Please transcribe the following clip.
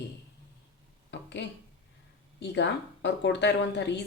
Okay, ಈಗ ಅವ್ರು ಕೊಡ್ತಾ ಇರುವಂಥ ರೀಸನ್.